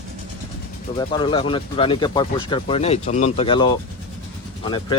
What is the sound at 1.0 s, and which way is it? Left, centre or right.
Speech, centre.